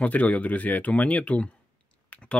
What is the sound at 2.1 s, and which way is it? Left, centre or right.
Clicking, left.